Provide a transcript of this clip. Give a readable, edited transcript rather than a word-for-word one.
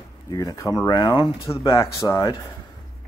You're going to come around to the back side.